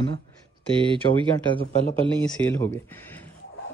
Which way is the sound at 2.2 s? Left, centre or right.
Centre.